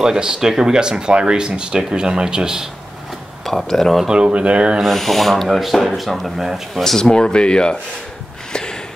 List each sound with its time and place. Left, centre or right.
0.0 s speech: centre
3.4 s speech: centre
4.1 s speech: right
4.8 s speech: centre
6.8 s speech: centre